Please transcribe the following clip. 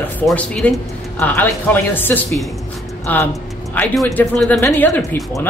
Force feeding. I like calling it assist feeding. I do it differently than many other people, and